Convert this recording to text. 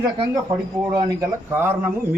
రకంగా పడిపోవడానికి గల కారణము.